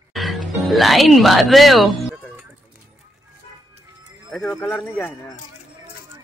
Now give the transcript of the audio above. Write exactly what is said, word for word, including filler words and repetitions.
Line मार रहे हो? ऐसे वो कलर नहीं जाए ना।